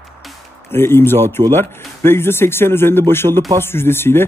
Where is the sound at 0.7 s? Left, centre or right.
Left.